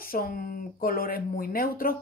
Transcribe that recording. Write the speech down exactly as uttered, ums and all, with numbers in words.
Son colores muy neutros.